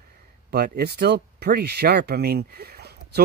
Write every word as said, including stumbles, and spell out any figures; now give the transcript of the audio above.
But it's still pretty sharp. I mean, so.